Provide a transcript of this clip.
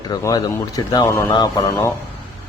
இருக்கோம். இதை முடிச்சுட்டு தான் ஒன்று ஒன்றா பண்ணணும்.